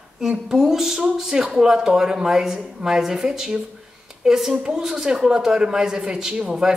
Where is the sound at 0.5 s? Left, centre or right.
Centre.